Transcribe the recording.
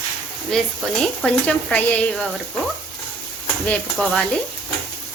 వేసుకొని కొంచెం ఫ్రై అయ్యే వరకు వేపుకోవాలి.